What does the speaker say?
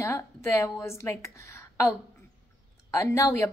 There was like, oh, now we are.